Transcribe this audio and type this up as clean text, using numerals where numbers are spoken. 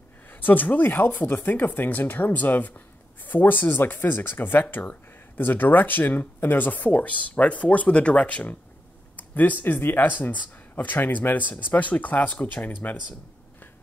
So it's really helpful to think of things in terms of forces like physics, like a vector. There's a direction and there's a force, right? Force with a direction. This is the essence of Chinese medicine, especially classical Chinese medicine.